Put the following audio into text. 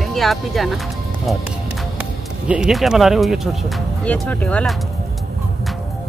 आप ही जाना। अच्छा, ये क्या बना रहे हो? ये छोटे छोटे? ये छोटे वाला।